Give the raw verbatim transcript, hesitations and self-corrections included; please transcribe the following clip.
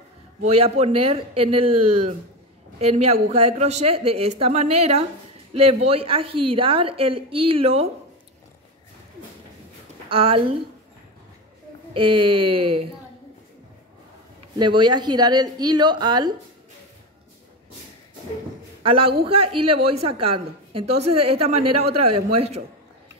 Voy a poner en el, en mi aguja de crochet de esta manera. Le voy a girar el hilo al, eh, le voy a girar el hilo al, a la aguja y le voy sacando. Entonces de esta manera otra vez muestro.